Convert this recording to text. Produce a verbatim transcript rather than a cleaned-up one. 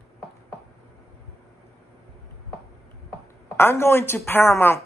I'm going to Paramount.